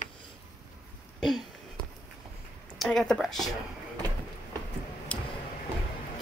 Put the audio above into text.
I got the brush.